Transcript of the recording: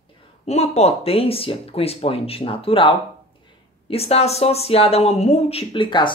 Uma potência com expoente natural está associada a uma multiplicação.